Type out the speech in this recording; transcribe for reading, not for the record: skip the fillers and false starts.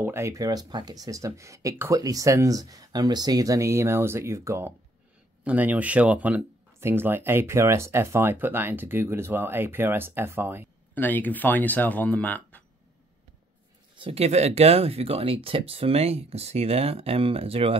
APRS packet system. It quickly sends and receives any emails that you've got. And then you'll show up on things like APRSFI. Put that into Google as well, APRSFI. And then you can find yourself on the map. So give it a go. If you've got any tips for me, you can see there, M0.